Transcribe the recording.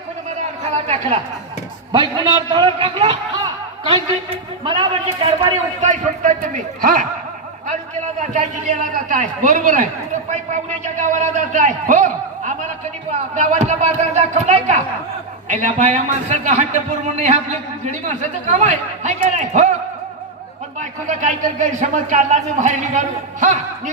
मला अडथळा टाकला. बायकोनं अडथळा टाकला? काय ते? मला म्हणजे कारभारी उठताय सुटताय तुम्ही. तालुक्याला जाताय, जिल्ह्याला जाताय. बरोबर आहे. कुठं पै पाहुण्याच्या गावाला जाताय. हो. आम्हाला कधी गावातला बाजार दाखवलाय का? याला बाया माणसाचा हट्ट पुरवणं हे आपल्या गडी माणसाचं काम आहे. आहे का नाही? हो. पण बायकोचा काहीतरी गैरसमज काढला, मी बाहेर निघालो.